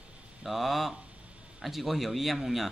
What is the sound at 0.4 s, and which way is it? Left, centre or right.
Speech, centre.